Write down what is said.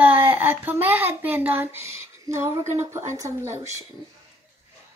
I put my headband on. Now we're going to put on some lotion.